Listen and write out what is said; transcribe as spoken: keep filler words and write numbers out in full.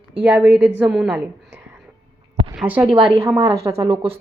यावेळी ते जमून आले. आषाढी वारी हा महाराष्ट्राचा लोकोत्सव.